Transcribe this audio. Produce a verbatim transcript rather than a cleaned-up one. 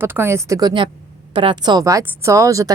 Pod koniec tygodnia pracować, co, że tak